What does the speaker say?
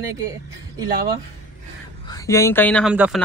के अलावा यहीं कहीं ना हम दफना।